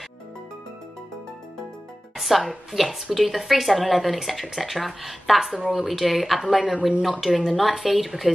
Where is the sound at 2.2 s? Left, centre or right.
Centre.